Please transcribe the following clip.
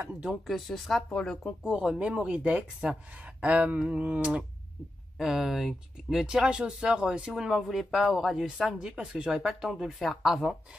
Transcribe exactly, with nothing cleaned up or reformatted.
Donc ce sera pour le concours Memorydex. Euh, euh, le tirage au sort, euh, si vous ne m'en voulez pas, aura lieu samedi parce que j'aurai pas le temps de le faire avant.